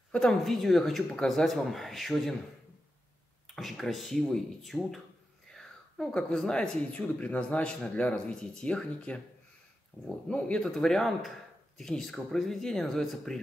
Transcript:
В этом видео я хочу показать вам еще один очень красивый этюд. Ну, как вы знаете, этюды предназначены для развития техники. Вот. Ну, этот вариант технического произведения называется.